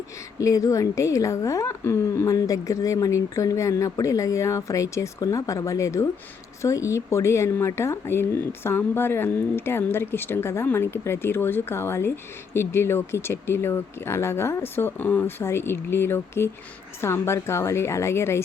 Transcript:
లేదు అంటే ఇలాగా మన దగ్గరదే మన ఇంట్లోనివే అన్నప్పుడు ఇలాగ ఫ్రై చేసుకున్నా పర్వాలేదు. సో ఈ పొడి అనమాట. సాంబార్ అంటే అందరికి ఇష్టం కదా, మనకి ప్రతిరోజు కావాలి, ఇడ్లీలోకి చట్నీలోకి అలాగా. సో సారీ, ఇడ్లీలోకి సాంబార్ కావాలి, అలాగే రైస్.